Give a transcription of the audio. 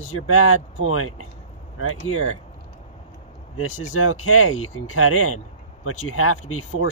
This is your bad point right here. This is okay, you can cut in, but you have to be 4